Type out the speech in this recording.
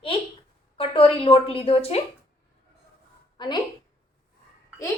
એક કટોરી લોટ લીધો છે અને એક